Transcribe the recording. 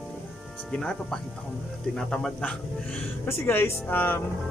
Sige na, ipapakita ko na. Tinatamad na. Kasi guys,